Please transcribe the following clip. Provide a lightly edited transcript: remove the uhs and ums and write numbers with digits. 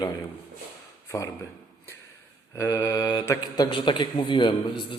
Farby. Także tak jak mówiłem,